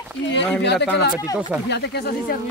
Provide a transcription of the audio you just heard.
No se mira tan apetitosa. Fíjate que esa sí se arruinó.